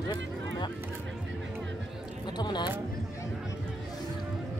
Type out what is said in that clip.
गोथाव मोना।